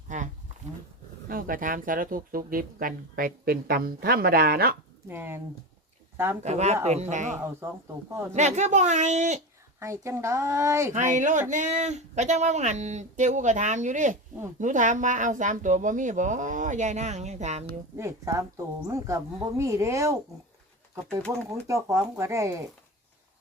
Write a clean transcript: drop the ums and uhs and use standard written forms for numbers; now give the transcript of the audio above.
ค่ะ เฮาก็ถามสารทุกข์สุขดิบกันไปเป็นตำธรรมดาเนาะ แม่นสามตัว ก็ว่า แล้วเอา เป็นไง เนาะเอาสองตัวพ่อ แน่คือบ่ให้ ให้จังได้ ให้โลดแน่ก็จังว่าหันเจ้อูก็ถามอยู่ดิ อืม หนูถามว่าเอาสามตัวบ่มีบ่ยายนางยังถามอยู่ เลขสามตัวมันก็บ่มีแล้วก็ไปเบิ่งของเจ้าของก็ได้